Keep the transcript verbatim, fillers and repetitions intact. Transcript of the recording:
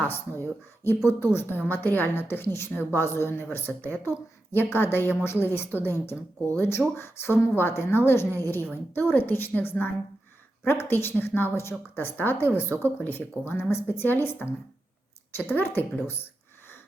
І потужною матеріально-технічною базою університету, яка дає можливість студентам коледжу сформувати належний рівень теоретичних знань, практичних навичок та стати висококваліфікованими спеціалістами. Четвертий плюс.